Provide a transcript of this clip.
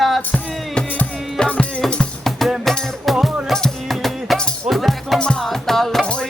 আছি আমি প্রেমে পড়েছি, ও দেখো মাতাল।